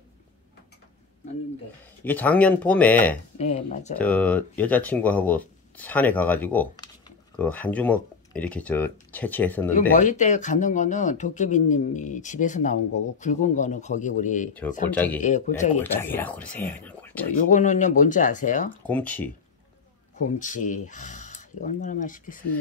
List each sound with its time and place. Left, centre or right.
2.0 s speech: centre
3.3 s speech: centre
4.0 s speech: centre
9.8 s speech: left
14.9 s speech: centre
15.1 s speech: centre
15.8 s speech: centre
17.5 s speech: left
18.9 s speech: centre
20.2 s speech: left